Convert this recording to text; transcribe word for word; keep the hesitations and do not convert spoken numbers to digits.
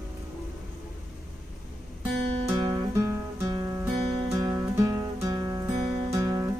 (no speech)